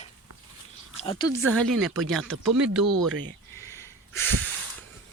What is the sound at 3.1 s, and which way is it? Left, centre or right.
Speech, right.